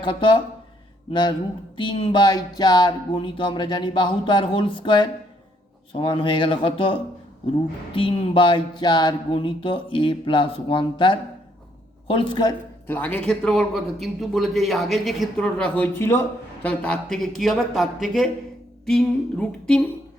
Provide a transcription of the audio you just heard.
কত না √3/4 গুণিত আমরা জানি বাহু তার হোল স্কোয়ার সমান হয়ে গেল কত? √3/4 গুণিত এ প্লাস ওয়ান তার হোল স্কোয়ার। তাহলে আগে ক্ষেত্রফল কত? কিন্তু বলেছে এই আগে যে ক্ষেত্রটা হয়েছিল, তাহলে তার থেকে কী হবে? তার থেকে 3 √3।